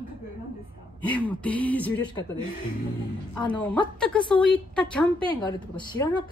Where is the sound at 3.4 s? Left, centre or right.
Centre.